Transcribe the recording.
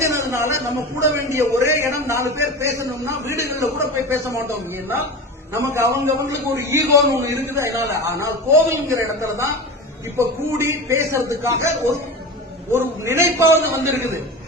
அதனால நம்ம கூட வேண்டிய ஒரே இடம் 4 பேர் பேசணும்னா வீடுகள்ல கூட போய் பேச மாட்டோம். ஏன்னா நமக்கு அவங்களுக்கு ஒரு ஈகோன்னு ஒண்ணு இருக்குது. அதனால ஆனால் கோவில்ங்கிற இடத்துலதான் இப்ப கூடி பேசுறதுக்காக ஒரு நினைப்பாவது வந்திருக்குது.